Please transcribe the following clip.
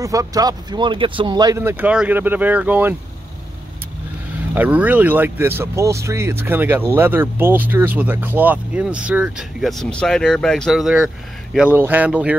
Roof up top if you want to get some light in the car, get a bit of air going. I really like this upholstery. It's kind of got leather bolsters with a cloth insert. You got some side airbags out of there. You got a little handle here.